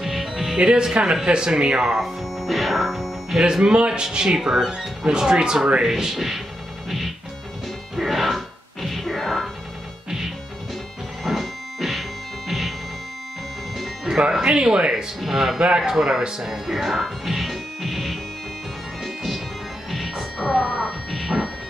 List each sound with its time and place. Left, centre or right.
0.0 s music: centre
0.6 s speech: right
2.0 s music: centre
3.3 s speech: centre
5.0 s speech: centre
7.9 s music: centre
11.2 s music: centre
14.0 s speech: centre
15.1 s speech: centre
15.6 s speech: centre
19.9 s music: centre